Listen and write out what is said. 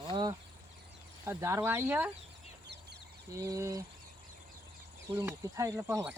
હવે આ ધારવા આવી હે, એ થોડું મોટું થાય એટલે પછી.